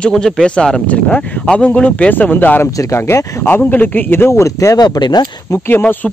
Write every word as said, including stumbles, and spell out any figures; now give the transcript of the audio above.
கொஞ்சம் பேச ஆரம்பிச்சிருக்காங்க. அவங்களும் பேச வந்து ஆரம்பிச்சிருக்காங்க. அவங்களுக்கு ஏதோ ஒரு தேவை அப்படின்னா முக்கியமாக.